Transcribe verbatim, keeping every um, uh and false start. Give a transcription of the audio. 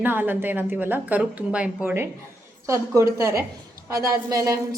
ಹಾಲು ಅಂತ ಏನಂತೀವಲ್ಲ, ಕರುಗೆ ತುಂಬ ಇಂಪಾರ್ಟೆಂಟ್. ಸೊ ಅದು ಕೊಡ್ತಾರೆ. ಅದಾದಮೇಲೆ.